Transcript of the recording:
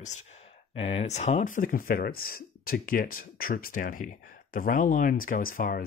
And it's hard for the Confederates to get troops down here. The rail lines go as far as